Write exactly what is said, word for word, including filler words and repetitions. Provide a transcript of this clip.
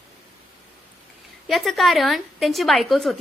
याचं कारण त्यांची बायकोच होती.